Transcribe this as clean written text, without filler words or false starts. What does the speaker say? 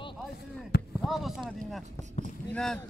Hay seni. Bravo sana, dinlen. Dinlen.